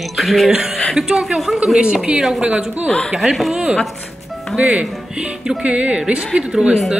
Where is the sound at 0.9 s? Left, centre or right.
Centre.